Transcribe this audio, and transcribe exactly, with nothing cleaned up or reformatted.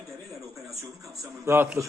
Rahatlık.